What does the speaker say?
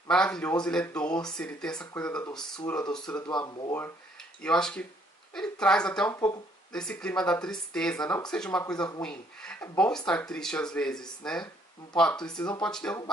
Maravilhoso, ele é doce, ele tem essa coisa da doçura, a doçura do amor. E eu acho que ele traz até um pouco desse clima da tristeza, não que seja uma coisa ruim. É bom estar triste às vezes, né? A tristeza não pode te derrubar.